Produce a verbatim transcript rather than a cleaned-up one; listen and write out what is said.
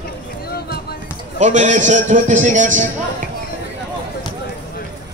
four minutes and twenty seconds.